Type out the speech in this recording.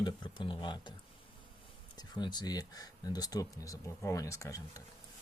Буде пропонувати. Ці функції недоступні, заблоковані, скажімо так.